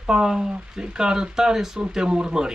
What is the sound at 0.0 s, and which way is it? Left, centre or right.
Speech, centre.